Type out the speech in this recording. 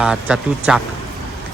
าดจตุจักร